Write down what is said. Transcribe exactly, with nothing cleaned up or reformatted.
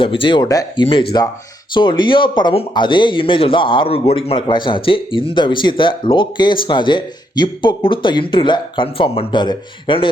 விஜயோட இமேஜ் தான். So Leo படமும் அதே இமேஜில் தான் ஆறுநூறு கோடிக்கு மேலே கலெக்ஷன் ஆச்சு. இந்த விஷயத்தை லோகேஷ் கனகராஜே இப்போ கொடுத்த இன்டர்வியூவில் கன்ஃபார்ம் பண்ணிட்டாரு. என்னுடைய.